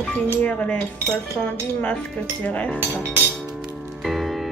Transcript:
Finir les 70 masques qui restent.